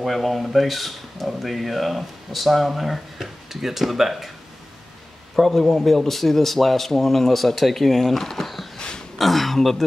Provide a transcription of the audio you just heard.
Way along the base of the scion there to get to the back. Probably won't be able to see this last one unless I take you in. But